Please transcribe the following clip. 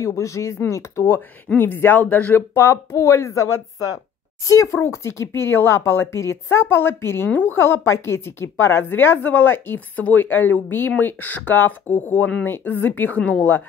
Бы жизнь никто не взял даже попользоваться. Все фруктики перелапала, перецапала, перенюхала, пакетики поразвязывала и в свой любимый шкаф кухонный запихнула.